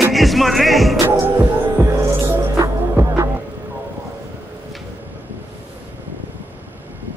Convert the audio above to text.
Is my name.